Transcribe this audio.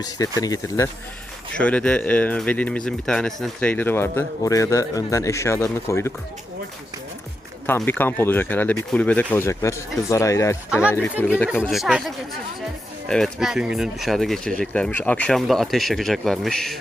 Bisikletlerini getirdiler. Şöyle de velinimizin bir tanesinin trailerı vardı. Oraya da önden eşyalarını koyduk. Tam bir kamp olacak herhalde. Bir kulübede kalacaklar. Kızlar ayrı, erkekler ayrı bir kulübede kalacaklar. Dışarıda geçireceğiz. Evet, bütün günü dışarıda geçireceklermiş. Akşam da ateş yakacaklarmış.